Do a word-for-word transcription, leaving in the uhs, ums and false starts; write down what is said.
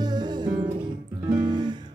(no speech)